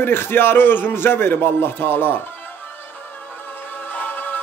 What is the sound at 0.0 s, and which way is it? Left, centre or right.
A man's voice, left.